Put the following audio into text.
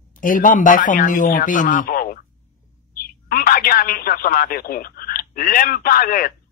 E l pa bay fanm nimewo an peni. M pa gen amitye ansanm avèk ou. Lè m parèt.